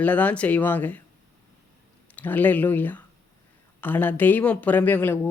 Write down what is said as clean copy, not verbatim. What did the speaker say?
தான் செய்வாங்க. அல்லேலூயா. ஆனால் தெய்வம் புறம்பே உங்களை.